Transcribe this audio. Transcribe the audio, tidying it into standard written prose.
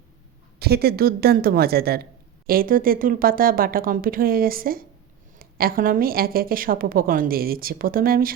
খেতে দুর্দান্ত মজাদার। এই তো তেঁতুল পাতা বাটা কমপ্লিট হয়ে গেছে। এখন আমি একে একে সব উপকরণ দিয়ে দিচ্ছি। প্রথমে আমি